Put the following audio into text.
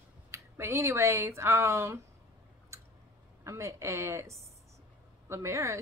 But anyways, I'm gonna ask Lamera.